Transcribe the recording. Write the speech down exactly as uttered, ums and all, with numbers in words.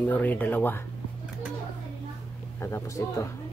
Memory dalawa. At tapos ito.